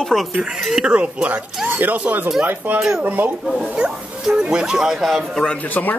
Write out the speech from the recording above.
GoPro Hero Black. It also has a Wi-Fi remote, which I have around here somewhere.